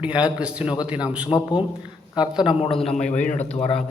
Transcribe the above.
இப்படியாக கிறிஸ்துவின் நுகத்தை நாம் சுமப்போம். கர்த்தர் நம்மோடு நம்மை வழிநடத்துவாராக.